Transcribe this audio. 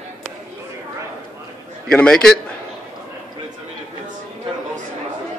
You gonna make it?